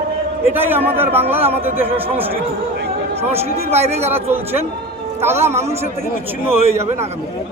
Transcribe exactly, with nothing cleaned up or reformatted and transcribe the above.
এটাই আমাদের বাংলার, আমাদের দেশের সংস্কৃতি। সংস্কৃতির বাইরে যারা চলছেন, তারা মানুষের থেকে বিচ্ছিন্ন হয়ে যাবেন আগামী।